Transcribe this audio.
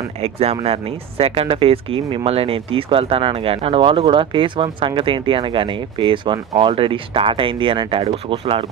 Examiner ని second phase కి మిమ్మల్ని నేను తీసుకువెళ్తాను అనగానే అండ్ వాళ్ళు కూడా ఫేజ్ 1 సంగతి ఏంటి అనగానే phase 1 already start అయింది అని అంటాడు. గుసగుసలాడుకుంటూ.